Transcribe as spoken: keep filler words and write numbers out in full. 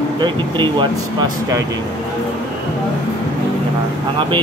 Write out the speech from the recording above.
thirty-three watts fast charging. Ang available